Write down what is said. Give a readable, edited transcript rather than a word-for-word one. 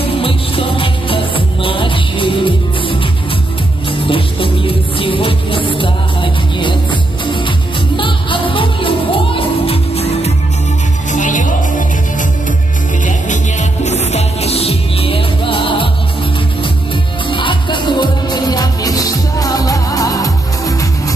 Мы, что это значит? То, что мир сегодня станет на одну любовь. Поем. Для меня ты станешь небом, о котором я мечтала.